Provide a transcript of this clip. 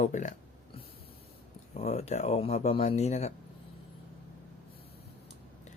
ไปแล้ว ก็จะออกมาประมาณนี้นะครับ